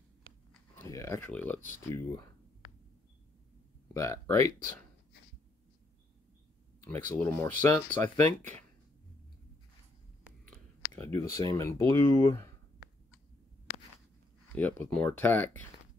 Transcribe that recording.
Yeah, actually, let's do that, right? Makes a little more sense, I think. Can I do the same in blue? Yep, with more tack.